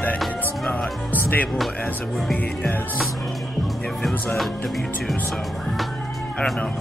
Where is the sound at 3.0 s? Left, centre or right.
Centre.